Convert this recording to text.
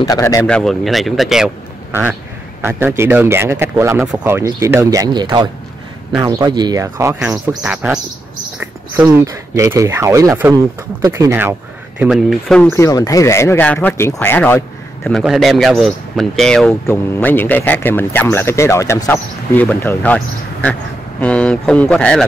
Chúng ta có thể đem ra vườn như này chúng ta treo. Nó chỉ đơn giản, cái cách của Lâm nó phục hồi chỉ đơn giản vậy thôi, nó không có gì khó khăn phức tạp hết. Phun vậy thì hỏi là phun thuốc tới khi nào? Thì mình phun khi mà mình thấy rễ nó ra nó phát triển khỏe rồi thì mình có thể đem ra vườn mình treo trùng mấy những cây khác, thì mình chăm là cái chế độ chăm sóc như bình thường thôi ha. Phun có thể là.